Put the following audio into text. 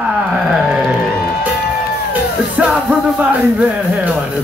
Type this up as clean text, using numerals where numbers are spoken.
It's time for the mighty Van Halen.